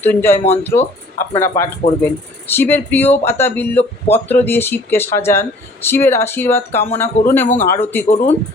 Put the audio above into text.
মৃত্যুঞ্জয় মন্ত্র আপনারা পাঠ করবেন। শিবের প্রিয় পাতা বিল্লপত্র দিয়ে শিবকে সাজান। শিবের আশীর্বাদ কামনা করুন এবং আরতি করুন।